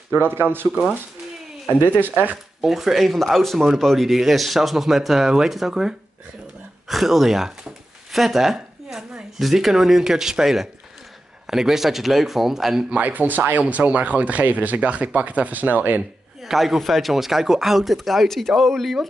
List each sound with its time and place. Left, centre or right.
0.1 s speech: right
2.0 s speech: right
2.6 s speech: centre
12.9 s speech: right
16.3 s speech: centre